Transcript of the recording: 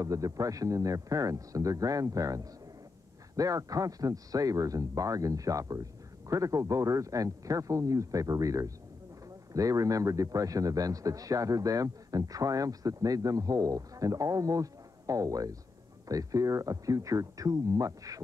Of the Depression in their parents and their grandparents. They are constant savers and bargain shoppers, critical voters and careful newspaper readers. They remember Depression events that shattered them and triumphs that made them whole, and almost always they fear a future too much.